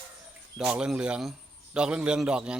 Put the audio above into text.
ดอกเหลืองๆดอกเหลืองๆดอกหยัง